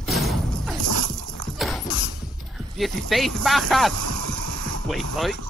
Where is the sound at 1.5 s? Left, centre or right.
Centre.